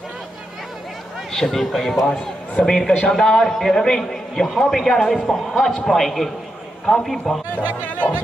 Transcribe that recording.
शदीप का ये पास, समीर का शानदार डिलीवरी, यहाँ पे क्या रहा इस पहुंच पाएंगे काफी बाहर।